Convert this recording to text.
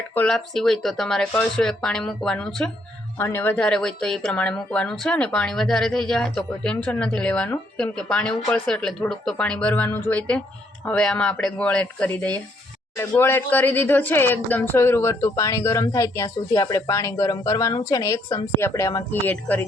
વાટકો લાપસી હોય તો તમારે કળશો એક પાણી મૂકવાનું છે અને વધારે હોય તો એ પ્રમાણે મૂકવાનું છે. અને પાણી વધારે થઈ જાય તો કોઈ ટેન્શન નથી લેવાનું, કેમ કે પાણી ઉકળશે એટલે થોડુંક તો પાણી ભરવાનું જ હોય તે. હવે આમાં આપણે ગોળ એડ કરી દઈએ. આપણે ગોળ એડ કરી દીધો છે. એકદમ સોયરું વરતું પાણી ગરમ થાય ત્યાં સુધી આપણે પાણી ગરમ કરવાનું છે અને એક ચમચી આપણે આમાં ઘી એડ કરી.